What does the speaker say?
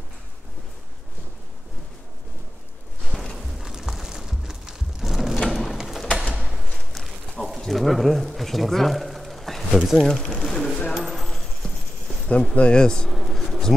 Dzień dobry, proszę bardzo. Do widzenia. Następne jest.